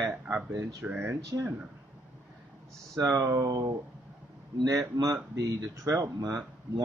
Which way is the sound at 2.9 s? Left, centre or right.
Right.